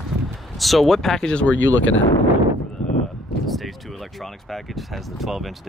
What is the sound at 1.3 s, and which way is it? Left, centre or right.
Speech, left.